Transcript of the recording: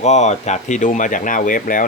ก็จากที่ดูมาจากหน้าเว็บแล้ว